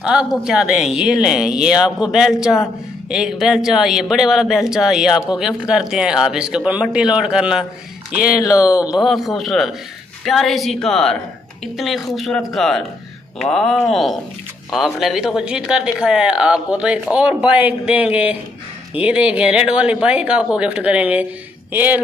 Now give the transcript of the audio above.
आपको क्या दें? ये लें, ये आपको बेलचा, एक बेलचा, ये बड़े वाला बेलचा, ये आपको गिफ्ट करते हैं। आप इसके ऊपर मट्टी लोड करना। ये लो, बहुत खूबसूरत प्यारी सी कार, इतनी खूबसूरत कार, वाह। आपने भी तो कुछ जीत कर दिखाया है, आपको तो एक और बाइक देंगे। ये देखें, रेड वाली बाइक आपको गिफ्ट करेंगे। ये।